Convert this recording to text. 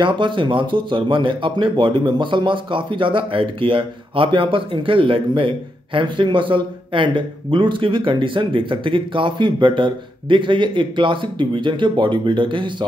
यहाँ पर हिमांशु शर्मा ने अपने बॉडी में मसल मास काफी ज्यादा ऐड किया है। आप यहाँ पर इनके लेग में hamstring muscle and glutes की भी कंडीशन देख सकते हैं कि काफी बेटर दिख रही है एक क्लासिक डिवीजन के बॉडी बिल्डर के हिसाब।